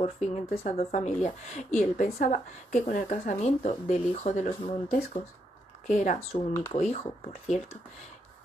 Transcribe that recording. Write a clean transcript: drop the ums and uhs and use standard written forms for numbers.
Por fin entre esas dos familias, y él pensaba que con el casamiento del hijo de los Montescos, que era su único hijo, por cierto,